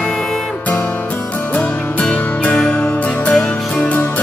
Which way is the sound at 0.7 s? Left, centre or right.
Left.